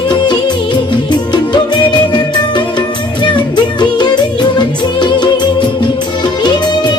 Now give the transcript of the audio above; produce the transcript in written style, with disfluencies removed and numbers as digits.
തെക്കിൻ പുകയിലെ നന്നായി ഞാൻ വെട്ടിയരിഞ്ഞു വച്ചേ. ഇനി.